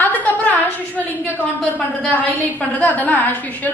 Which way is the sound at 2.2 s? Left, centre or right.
Left.